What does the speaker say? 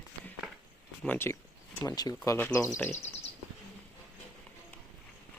మంచి మంచి కలర్లో ఉంటాయి.